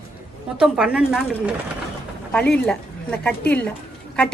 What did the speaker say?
மொத்தம் 12 நாள் இருந்தேன். வலி இல்லை, அந்த கட்டி இல்லை. கட்டி.